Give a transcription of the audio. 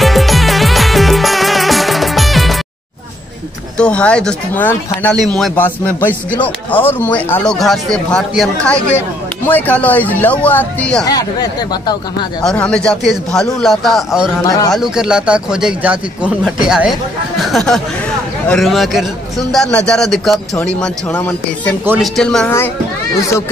तो हाय दोस्तों, फाइनली मैं बस में बैस गेलो और मैं आलो घर से भातियन खाए गे। मैं खालो आज लौआ तिया बताओ कहाँ जाते और हमें जाते भालू लाता और हमें भालू के लाता खोजे जाती कौन बटे आए। और वहाँ के सुंदर नजारा दिखब, छोड़ी मन छोड़ा मन कैसे कौन स्टाइल में आए उस सब।